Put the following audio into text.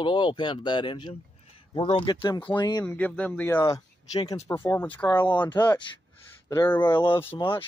Oil pan to that engine. We're going to get them clean and give them the Jenkins Performance Krylon touch that everybody loves so much.